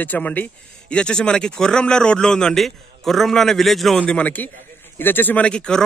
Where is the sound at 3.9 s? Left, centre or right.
Centre.